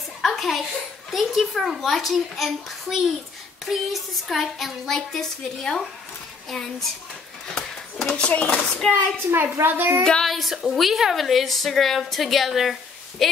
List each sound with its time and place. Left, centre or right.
0.2 s a sound: centre
1.1 s a woman's voice: centre
7.5 s a sound: centre
8.3 s chopping: left
8.9 s a woman's voice: right
10.2 s a woman's voice: centre